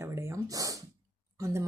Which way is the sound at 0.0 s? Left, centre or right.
Right.